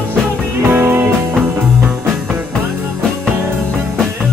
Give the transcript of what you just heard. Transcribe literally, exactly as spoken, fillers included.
A mí para poder ser feliz.